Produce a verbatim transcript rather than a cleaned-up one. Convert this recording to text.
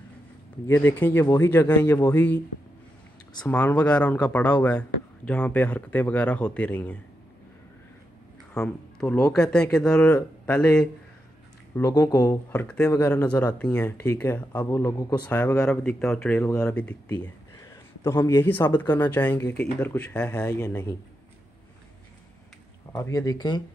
तो ये देखें, ये वही जगह है, ये वही सामान वगैरह उनका पड़ा हुआ है जहाँ पे हरकतें वगैरह होती रही हैं। हम तो लोग कहते हैं कि इधर पहले लोगों को हरकतें वगैरह नज़र आती हैं, ठीक है, अब वो लोगों को साया वगैरह भी दिखता है और चुड़ैल वगैरह भी दिखती है। तो हम यही साबित करना चाहेंगे कि इधर कुछ है है या नहीं। आप ये देखें।